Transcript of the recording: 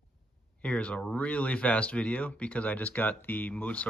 Here's a really fast video because I just got the Moza